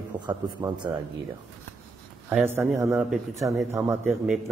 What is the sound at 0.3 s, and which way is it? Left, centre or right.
Speech, centre.